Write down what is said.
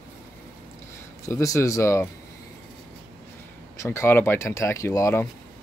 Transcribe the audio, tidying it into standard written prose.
So this is Truncata bitentaculata.